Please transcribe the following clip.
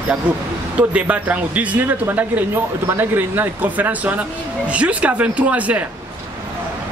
Ya groupe, to débattre yango. 19 tobandaki réunion, tobandaki réunion na conférence wana jusqu'à 23 heures.